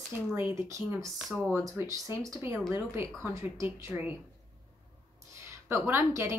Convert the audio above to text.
Interestingly, the King of Swords, which seems to be a little bit contradictory. But what I'm getting